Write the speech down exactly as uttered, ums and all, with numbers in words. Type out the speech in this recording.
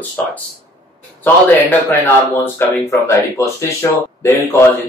Starts. So all the endocrine hormones coming from the adipose tissue, they will cause